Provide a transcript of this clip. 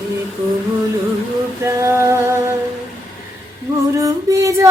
কোমল প্রাণ। মোর।